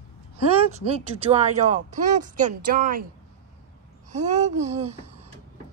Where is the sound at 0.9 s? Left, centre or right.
Centre.